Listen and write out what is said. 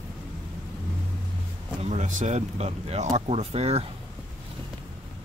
Remember what I said about the awkward affair?